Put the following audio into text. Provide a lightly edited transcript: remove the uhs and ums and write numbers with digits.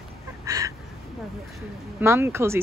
Mum calls these